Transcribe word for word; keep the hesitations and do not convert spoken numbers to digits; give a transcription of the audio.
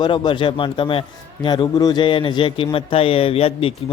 બરોબર છે, પણ તમે ત્યાં રૂબરૂ જઈ અને જે કિંમત થાય એ વ્યાજબી કિંમત.